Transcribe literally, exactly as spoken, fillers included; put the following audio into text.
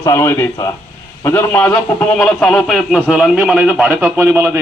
चालवाय द्यायचा. म्हणजे जर माझं कुटुंब मला चालवता येत नसेल आणि मी म्हणायचं भाडेतत्वाने मला.